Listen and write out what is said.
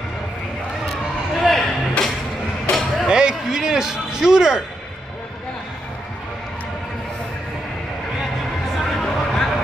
Hey, you need a shooter.